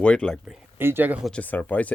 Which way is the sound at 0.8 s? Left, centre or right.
Right.